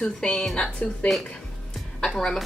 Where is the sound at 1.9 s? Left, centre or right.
Centre.